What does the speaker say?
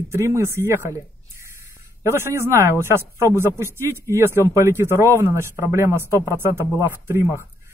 Тримы съехали. Я точно не знаю, вот сейчас попробую запустить, и если он полетит ровно, значит, проблема 100% была в тримах.